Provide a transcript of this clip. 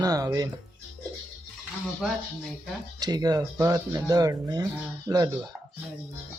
ના આવે એમ. આમાં ભાત નાખ્યા. ઠીક, આ ભાત ને દાળ ને લાડવા. લાડવા.